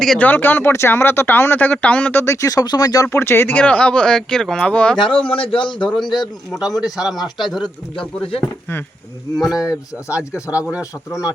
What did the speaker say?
এদিকে জল কেমন পড়ছে? আমরা তো টাউনে থাকি, টাউনে তো দেখছি সবসময় জল পড়ছে। এদিকে কিরকম আবহাওয়া? ধারও মানে জল ধরুন যে মোটামুটি সারা মাসটাই ধরে জল পড়েছে। মানে আজকে শ্রাবণের 17 না।